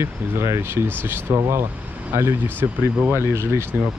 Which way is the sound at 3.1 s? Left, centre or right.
Right.